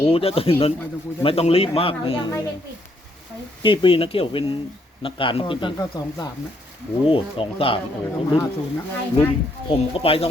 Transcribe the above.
จะตื่นนั้น ไม่ต้อง ไม่ต้องรีบมาก เขายังไม่ได้ปิด กี่ปีนะเขี้ยวเป็นนักการมากี่ปี ก็ตั้งก็23นะ โอ้23โอ้รุ่น 50นะ รุ่นผมก็ไป